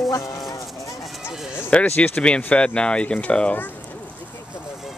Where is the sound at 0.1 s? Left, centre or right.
Left.